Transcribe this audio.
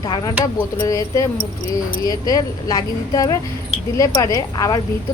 ঢাকনাটা বোতলের ইয়েতে লাগিয়ে দিতে হবে। দিলে পারে আবার ভিতর।